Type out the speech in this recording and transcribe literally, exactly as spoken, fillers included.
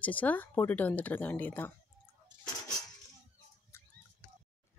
போட்டுட்டு வந்துட்டு இருக்க வேண்டியது தான்.